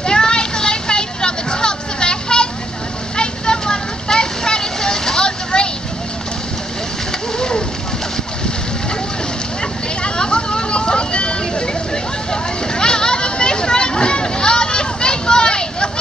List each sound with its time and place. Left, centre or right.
0.0 s vehicle: left
7.3 s a sound: left
10.0 s vehicle: left